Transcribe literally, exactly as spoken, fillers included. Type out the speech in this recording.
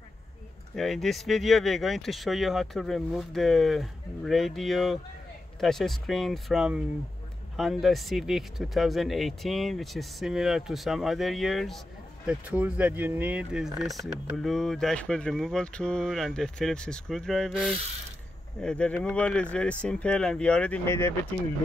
Yeah, in this video we're going to show you how to remove the radio touchscreen from Honda Civic two thousand eighteen, which is similar to some other years. The tools that you need is this blue dashboard removal tool and the Phillips screwdriver. Uh, the removal is very simple and we already made everything